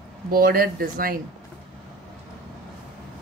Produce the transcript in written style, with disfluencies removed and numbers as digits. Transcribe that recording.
Border design.